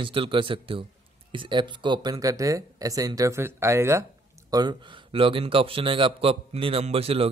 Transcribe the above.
Install कर सकते हो। इस ऐप्स को ओपन करते हैं, ऐसा इंटरफेस आएगा और लॉगिन का ऑप्शन आएगा, आपको अपने नंबर से लॉगिन।